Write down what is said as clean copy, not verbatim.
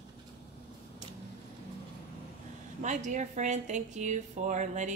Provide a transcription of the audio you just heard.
My dear friend, thank you for letting